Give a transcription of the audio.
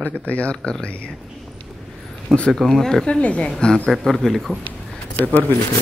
पढ़ के तैयार कर रही है। उससे कहूँगा पेपर ले जाएगा। हाँ, पेपर भी लिखो, पेपर भी लिख।